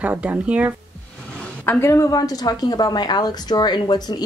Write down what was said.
Down here. I'm gonna move on to talking about my Alex drawer and what's in